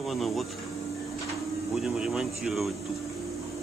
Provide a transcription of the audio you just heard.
Вот будем ремонтировать тут.